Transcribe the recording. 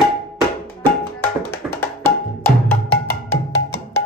(no speech)